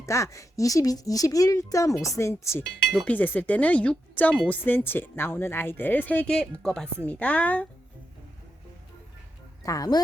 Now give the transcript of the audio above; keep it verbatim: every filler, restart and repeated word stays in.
이십이, 이십일 점 오 센티미터, 높이 쟀을 때는 육 점 오 센티미터 나오는 아이들 세 개 묶어봤습니다. 다음은